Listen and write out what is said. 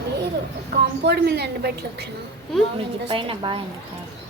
లేదు, కాంపౌండ్ మీద ఎండబెట్టి లక్షణం. మీకు పైన బాగా ఎండుతాయి.